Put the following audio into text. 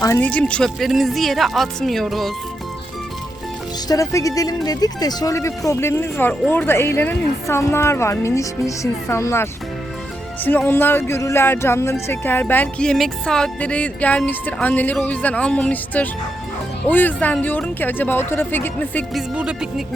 Anneciğim, çöplerimizi yere atmıyoruz. Şu tarafa gidelim dedik de şöyle bir problemimiz var. Orada eğlenen insanlar var. Miniş miniş insanlar. Şimdi onlar görürler, canları çeker. Belki yemek saatleri gelmiştir. Anneleri o yüzden almamıştır. O yüzden diyorum ki acaba o tarafa gitmesek biz burada piknik.